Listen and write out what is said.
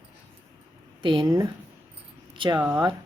3, 4.